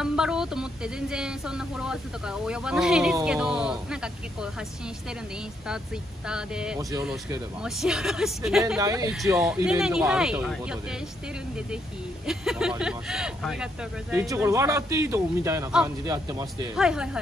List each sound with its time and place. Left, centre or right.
0.0 s speech: centre
6.2 s speech: centre
12.3 s speech: centre
16.7 s speech: centre